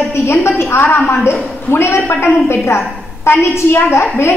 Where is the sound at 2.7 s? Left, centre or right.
Left.